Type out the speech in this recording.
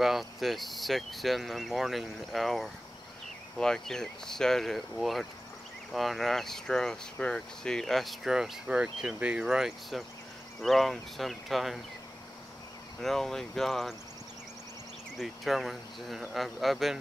About this 6 in the morning hour, like it said it would on Astrospheric. See, Astrospheric can be right, some wrong sometimes, and only God determines. And I've been